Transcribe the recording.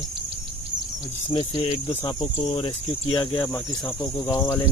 और जिसमें से एक दो सांपों को रेस्क्यू किया गया, बाकी सांपों को गांव वाले।